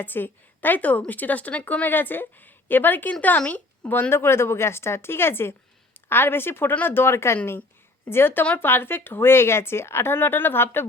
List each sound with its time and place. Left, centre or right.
0.0 s a woman's voice: left
4.1 s a woman's voice: left